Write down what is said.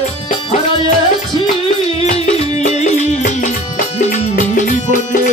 হারাইছি জীবনে।